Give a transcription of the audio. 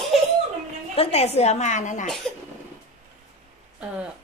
ตั้งแต่เสือมานั่นน่ะ เออ